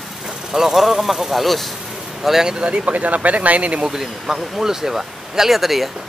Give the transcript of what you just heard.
Kalau horor kan makhluk halus. Kalau yang itu tadi pakai celana pendek, nah ini di mobil ini makhluk mulus ya Pak. Nggak lihat tadi ya?